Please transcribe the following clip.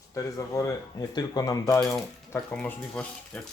Cztery zawory nie tylko nam dają taką możliwość, jak